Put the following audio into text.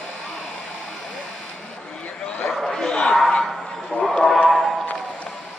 420